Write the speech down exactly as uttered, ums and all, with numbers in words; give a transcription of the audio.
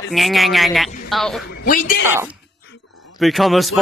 Oh. We did it! Become a